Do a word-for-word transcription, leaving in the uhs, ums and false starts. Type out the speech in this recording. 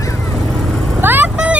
Bye,